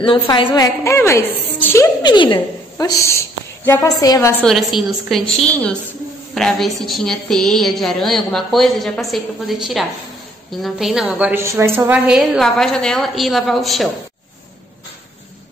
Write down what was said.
Não faz o eco. É, mas tira, menina. Oxi. Já passei a vassoura assim nos cantinhos pra ver se tinha teia de aranha, alguma coisa. Já passei pra poder tirar. E não tem não. Agora a gente vai só varrer, lavar a janela e lavar o chão.